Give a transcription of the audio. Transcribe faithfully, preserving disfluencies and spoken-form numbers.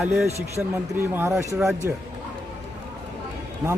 शालेय शिक्षण मंत्री, महाराष्ट्र राज्य.